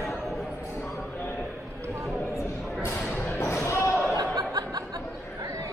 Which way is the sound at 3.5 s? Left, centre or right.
Left.